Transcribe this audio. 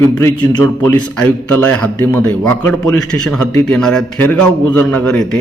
Pimpri Chinchwad police आयुक्तालय हद्दीमध्ये Wakad police station हद्दीत येणाऱ्या थेरगाव गुजरनगर येथे.